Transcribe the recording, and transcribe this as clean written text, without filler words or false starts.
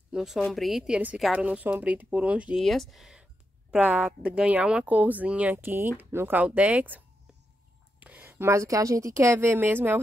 No sombrite, eles ficaram no sombrite por uns dias para ganhar uma corzinha aqui no caudex. Mas o que a gente quer ver mesmo é o